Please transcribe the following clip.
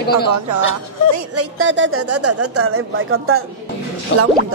我講咗啦，你得得得得得得得，你唔係覺得諗唔到。